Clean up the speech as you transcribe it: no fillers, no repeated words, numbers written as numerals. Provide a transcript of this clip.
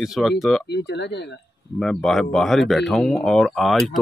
इस वक्त ये चला जाएगा। मैं बाहर ही बैठा हूँ और आज तो।